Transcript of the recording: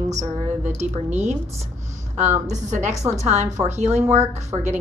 Or the deeper needs. This is an excellent time for healing work, for getting